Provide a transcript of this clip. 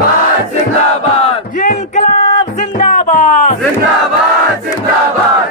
जिंदाबाद, इंकलाब जिंदाबाद, जिंदाबाद जिंदाबाद।